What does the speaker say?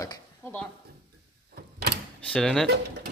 Hold on. Sit in it.